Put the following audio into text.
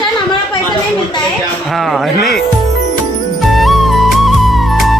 हमारा पैसा नहीं मिलता है. हाँ, नहीं.